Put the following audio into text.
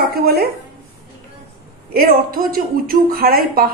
কাকে বলে? এর অর্থ হচ্ছে উঁচু খাড়াই পাহাড়।